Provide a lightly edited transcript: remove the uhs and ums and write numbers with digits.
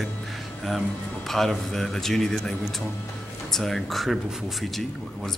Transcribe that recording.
Were part of the journey that they went on. It's incredible for Fiji, what has